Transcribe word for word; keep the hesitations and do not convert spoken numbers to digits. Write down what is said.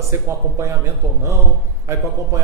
ser com acompanhamento ou não. Aí com acompanhamento.